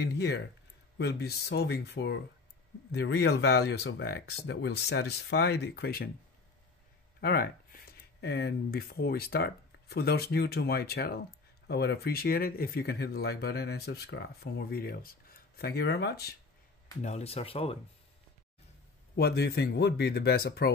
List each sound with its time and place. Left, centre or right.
0.0 s speech: left
7.2 s speech: left
17.0 s speech: left
19.1 s speech: left